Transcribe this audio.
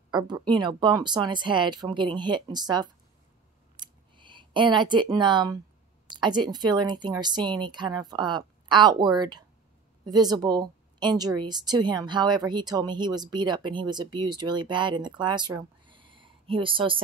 or, you know, bumps on his head from getting hit and stuff. And I didn't feel anything or see any kind of outward visible injuries to him. However, he told me he was beat up and he was abused really bad in the classroom. He was so sad.